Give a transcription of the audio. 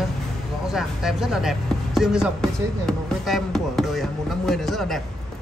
Rõ ràng tem rất là đẹp. Riêng cái dòng PCX này nó cái tem của đời 150 này rất là đẹp.